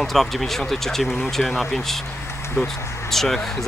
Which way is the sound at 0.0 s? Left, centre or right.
Centre.